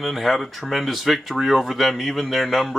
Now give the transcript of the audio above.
And had a tremendous victory over them, even their number